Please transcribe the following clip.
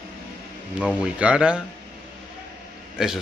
No muy cara. Eso.